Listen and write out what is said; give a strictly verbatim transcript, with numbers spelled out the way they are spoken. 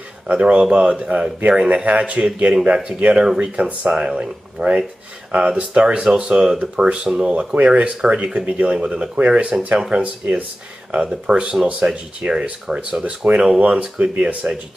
Uh, they're all about uh, burying the hatchet, getting back together, reconciling, right? Uh, the Star is also the personal Aquarius card. You could be dealing with an Aquarius, and Temperance is uh, the personal Sagittarius card. So this Queen of Wands could be a Sagittarius.